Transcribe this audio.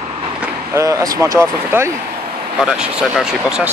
As for my driver of the day, I'd actually say Valtteri Bottas.